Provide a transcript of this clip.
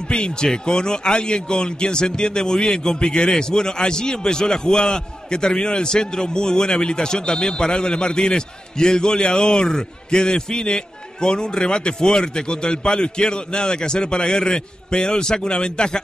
Pinche, con alguien con quien se entiende muy bien, con Piquerez. Bueno, allí empezó la jugada que terminó en el centro. Muy buena habilitación también para Álvarez Martínez y el goleador que define con un remate fuerte contra el palo izquierdo. Nada que hacer para Aguerre. Peñarol saca una ventaja.